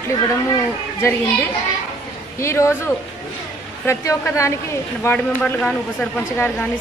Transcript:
ఇవ్వడము జరిగింది. ఈరోజు ప్రతి ఒక్క దానికి వార్డు మెంబర్లు కానీ, ఉప సర్పంచ్ గారు కానీ,